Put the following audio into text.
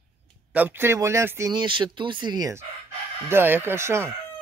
Dar trebuie oleacă să te ninzi și tu să vezi. Da, e ca așa.